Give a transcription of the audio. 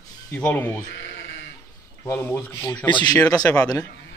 E volumoso. Volumoso que o povo chama. Esse cheiro é da cevada, né?